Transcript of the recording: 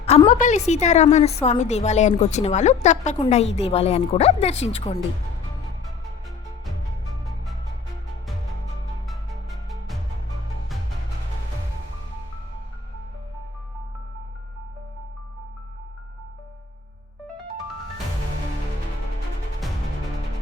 అమ్మపల్లి సీతారామన స్వామి దేవాలయానికి వచ్చిన వాళ్ళు తప్పకుండా ఈ దేవాలయాన్ని కూడా దర్శించుకోండి.